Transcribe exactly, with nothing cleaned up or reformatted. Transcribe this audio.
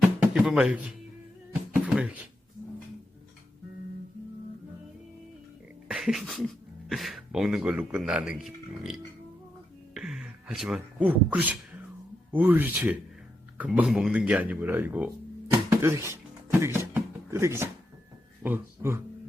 기쁨아 여기. 기쁨아 여기. 먹는 걸로 끝나는 기쁨이. 하지만 오, 그렇지. 오, 그렇지. 금방 먹는 게 아니구나 이거. 뜯으기, 뜯으기자, 뜯으기자. 어, 어.